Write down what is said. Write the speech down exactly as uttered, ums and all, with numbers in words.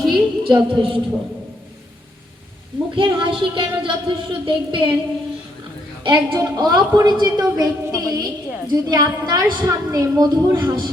যথেষ্ট। মুখের হাসি কেন যথেষ্ট? দেখবেন, একজন অপরিচিত ব্যক্তি যদি আপনার সামনে মধুর হাসি।